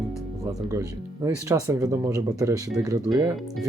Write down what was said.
Wh. No i z czasem wiadomo, że bateria się degraduje.